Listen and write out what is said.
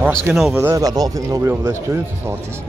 I'm asking over there, but I don't think nobody over there's queuing for 40s.